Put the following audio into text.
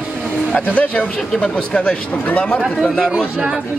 А ты знаешь, я вообще не могу сказать, что Галамарт это народный магазин.